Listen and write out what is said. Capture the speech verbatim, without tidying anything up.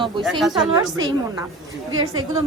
Same salwar, same ওড়না। Viewers, এগুলো।